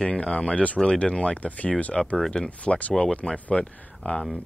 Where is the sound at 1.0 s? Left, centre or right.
Left.